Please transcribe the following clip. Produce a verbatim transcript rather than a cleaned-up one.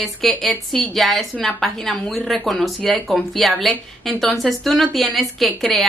Es que Etsy ya es una página muy reconocida y confiable, entonces tú no tienes que crear.